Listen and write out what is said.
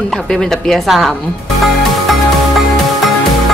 ถักเปียเป็นตะเปีย3